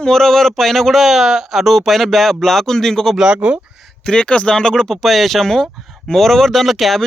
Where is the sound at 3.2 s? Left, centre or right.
Right.